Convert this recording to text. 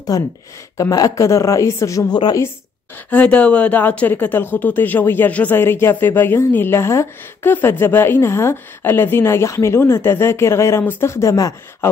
كما أكد الرئيس الجمهور رئيس. هذا ودعت شركة الخطوط الجوية الجزائرية في بيان لها كافة زبائنها الذين يحملون تذاكر غير مستخدمة.